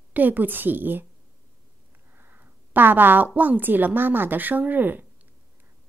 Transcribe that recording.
对不起。爸爸忘记了妈妈的生日。